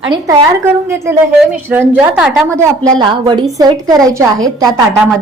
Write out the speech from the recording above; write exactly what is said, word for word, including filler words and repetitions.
आणि तयार करून घेतलेलं हे मिश्रण ज्या ताटामध्ये आपल्याला वडी सेट करायची आहे त्या ताटामध्ये.